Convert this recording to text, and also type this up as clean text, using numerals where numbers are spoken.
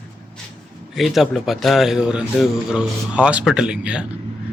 எய்த்தாப்பில் பார்த்தா இது ஒரு ஹாஸ்பிட்டல் இங்கே.